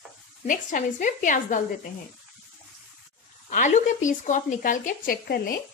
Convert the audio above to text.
Next हम इसमें प्याज डाल देते हैं। आलू के पीस को आप निकाल के चेक कर लें।